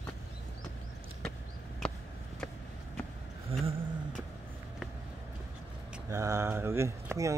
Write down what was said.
야, 여기 통영.